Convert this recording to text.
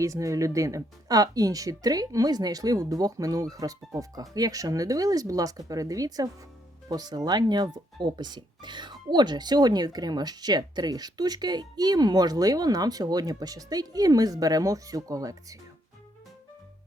Різної людини. А інші три ми знайшли у двох минулих розпаковках. Якщо не дивились, будь ласка, передивіться в посилання в описі. Отже, сьогодні відкриємо ще три штучки, і, можливо, нам сьогодні пощастить, і ми зберемо всю колекцію.